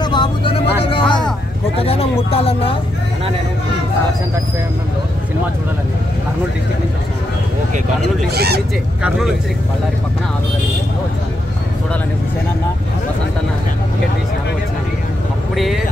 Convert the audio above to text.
కొత్తదనం ముట్టాలన్నా. అన్నా, నేను సుదర్శన్ 35 mmలో సినిమా చూడాలని కర్నూలు డిస్టిక్ నుంచి వచ్చాను. ఓకే, కర్నూలు డిస్టిక్ నుంచి, కర్నూలు డిస్టిక్ బళ్ళారి పక్కన ఆలూరు అని వచ్చినాను చూడాలని. హుసేన్ అన్న, వసంత్ అన్న టికెట్ తీసినారు, వచ్చినాను. అప్పుడే.